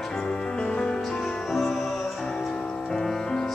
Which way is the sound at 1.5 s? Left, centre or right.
Centre.